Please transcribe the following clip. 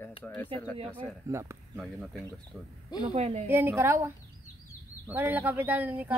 Esa es la tercera. No. No, yo no tengo estudio. No puede leer. ¿Y de Nicaragua? No. ¿Cuál es la capital de Nicaragua?